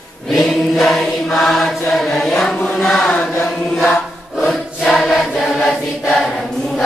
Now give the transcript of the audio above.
Vindhya Himachal Yamuna Ganga Uchchal जलधि Tharanga.